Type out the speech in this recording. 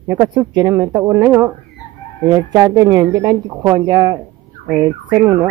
Yog koj xub tsev no mas tau ua neeb os. Yog tsa tej niag ncej dab ncej qhua nca xeeb no.